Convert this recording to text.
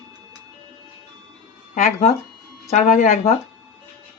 এক ভাগ, চার ভাগের এক ভাগ।